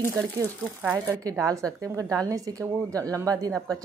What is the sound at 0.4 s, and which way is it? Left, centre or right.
Speech, centre.